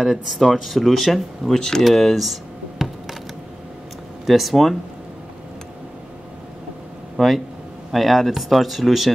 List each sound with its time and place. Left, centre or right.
0.0 s speech: centre
2.8 s a sound: centre
4.3 s speech: centre
7.2 s speech: centre